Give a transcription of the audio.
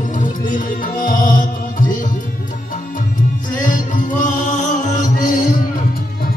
दिल का तुझे से दुआ दे।